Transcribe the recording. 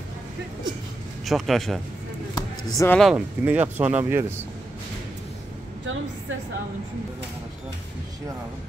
Çok yaşa. Sizin alalım. Yine yap, sonra bir yeriz. Canımız isterse aldım şimdi. Böyle arkadaşlar bir şey alalım.